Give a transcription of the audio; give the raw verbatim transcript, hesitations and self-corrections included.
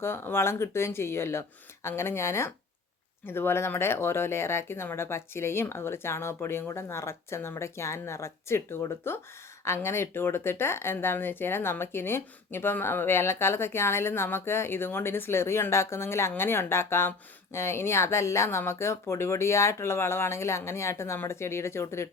വളം കിട്ടുകയും ചെയ്യുമല്ലോ. അങ്ങനെ ഞാൻ ഇതുപോലെ നമ്മുടെ ഓരോ ലെയറാക്കി നമ്മുടെ പച്ചിലയും അതുപോലെ ചാണകപ്പൊടിയും കൂടെ നിറച്ച് നമ്മുടെ ക്യാൻ നിറച്ചിട്ട് കൊടുത്തു. അങ്ങനെ ഇട്ട് കൊടുത്തിട്ട് എന്താണെന്ന് വെച്ച് കഴിഞ്ഞാൽ നമുക്കിനി ഇപ്പം വേനൽക്കാലത്തൊക്കെ ആണെങ്കിലും നമുക്ക് ഇതും കൊണ്ട് ഇനി സ്ലെറി ഉണ്ടാക്കുന്നെങ്കിൽ അങ്ങനെ ഉണ്ടാക്കാം. ഇനി അതല്ല, നമുക്ക് പൊടി പൊടിയായിട്ടുള്ള വളമാണെങ്കിൽ അങ്ങനെയായിട്ട് നമ്മുടെ ചെടിയുടെ ചുവട്ടിൽ.